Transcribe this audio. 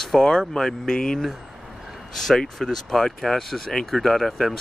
Far, my main site for this podcast is anchor.fm.